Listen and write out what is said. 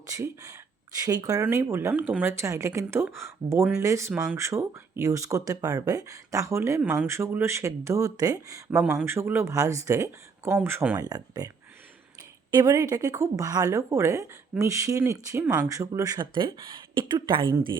সেই কারণেই বললাম তোমরা চাইলে কিন্তু বোনলেস মাংস ইউজ করতে পারবে, তাহলে মাংসগুলো সেদ্ধ হতে বা মাংসগুলো ভাজতে কম সময় লাগবে। এবারে এটাকে খুব ভালো করে মিশিয়ে নিচ্ছি মাংসগুলোর সাথে একটু টাইম দিয়ে।